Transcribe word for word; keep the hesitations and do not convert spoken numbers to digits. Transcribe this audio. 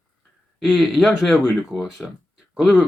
І як же я вилікувався? Коли